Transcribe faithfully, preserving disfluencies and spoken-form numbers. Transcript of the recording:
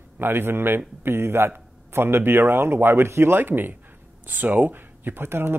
Not even be that fun to be around. Why would he like me? So you put that on the